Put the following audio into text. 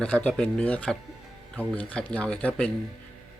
นะครับ จะเป็นเนื้อขัดทองเหลืองขัดเงาแต่ถ้าเป็น